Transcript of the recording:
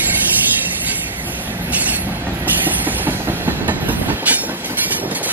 (no speech)